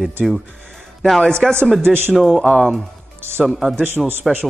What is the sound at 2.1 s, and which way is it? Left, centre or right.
Speech, centre.